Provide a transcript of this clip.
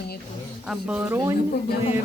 А боронь.